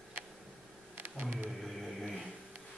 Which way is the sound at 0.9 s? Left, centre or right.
Right.